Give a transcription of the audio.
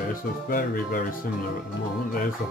So it's very, very similar at the moment. There's the